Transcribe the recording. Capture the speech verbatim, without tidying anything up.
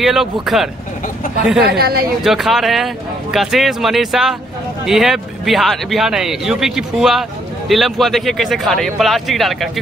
ये लोग भुक्खड़ जो खा रहे हैं, कशिश, मनीषा, ये है बिहार, बिहार नहीं यूपी की फुआ, नीलम फुआ, देखिए कैसे खा रही है प्लास्टिक डालकर।